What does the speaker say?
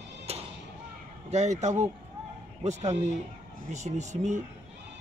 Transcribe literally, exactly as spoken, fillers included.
Jai tabuk bwskangni bisini simi.